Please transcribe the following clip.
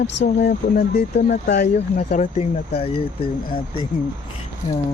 So ngayon po nandito na tayo, nakarating na tayo. Ito yung ating